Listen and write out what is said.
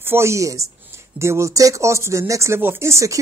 4 years. They will take us to the next level of insecurity.